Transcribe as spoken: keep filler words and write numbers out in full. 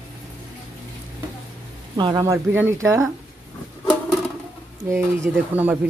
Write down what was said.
আর আমার বিরিয়ানিটা এই যে দেখুন, আমার।